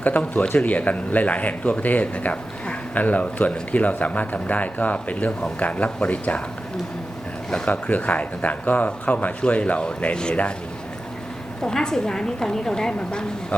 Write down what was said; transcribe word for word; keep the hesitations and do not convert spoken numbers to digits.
ก็ต้องถัวเฉลี่ยกันหลาย ๆ แห่งทั่วประเทศนะครับ ค่ะ นั้นเราส่วนหนึ่งที่เราสามารถทำได้ก็เป็นเรื่องของการรับบริจาค อืม นะแล้วก็เครือข่ายต่างๆ ก็เข้ามาช่วยเราในในด้านนี้ ตรงห้าสิบล้านนี่ตอนนี้เราได้มาบ้างไหม